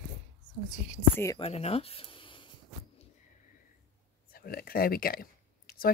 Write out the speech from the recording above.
As long as you can see it well enough. Let's have a look, there we go. So I